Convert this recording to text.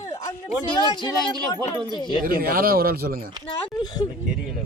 கொண்டு போய் சிவகங்கையில போட்டு வந்துச்சு. இருங்க, யாராவது ஒரு ஆள் சொல்லுங்க. தெரியல.